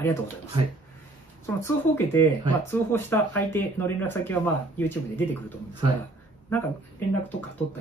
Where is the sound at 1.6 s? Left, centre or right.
Centre.